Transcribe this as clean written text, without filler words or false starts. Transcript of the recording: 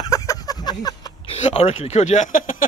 I reckon it could, yeah.